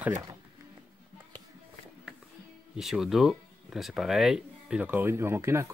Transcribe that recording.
Très bien. Ici au dos, là c'est pareil. Il y a encore une, il en manque une à